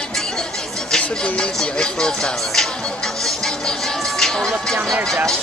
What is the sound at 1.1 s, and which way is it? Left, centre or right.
Speech, centre.